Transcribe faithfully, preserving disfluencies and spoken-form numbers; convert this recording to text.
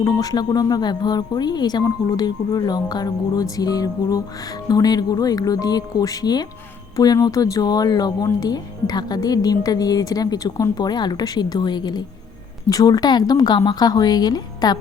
গুঁড়ো মশলাগুলো আমরা ব্যবহার করি, এই যেমন হলুদের গুঁড়ো, লঙ্কার গুঁড়ো, জিরের গুঁড়ো, ধনের গুঁড়ো, এগুলো দিয়ে কষিয়ে পরিমাণ মতো জল, লবণ দিয়ে ঢাকা দিয়ে ডিমটা দিয়ে দিয়েছিলাম। কিছুক্ষণ পরে আলুটা সিদ্ধ হয়ে গেলে, ঝোলটা একদম গামাখা হয়ে গেলে তারপর।